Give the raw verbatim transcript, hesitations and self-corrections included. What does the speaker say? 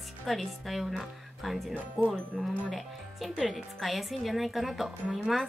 しっかりしたような感じのゴールドのもので、シンプルで使いやすいんじゃないかなと思います。